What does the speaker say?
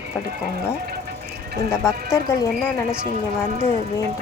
பண்ணிக்கோங்க. இந்த பக்தர்கள் என்ன நினச்சி இங்கே வந்து.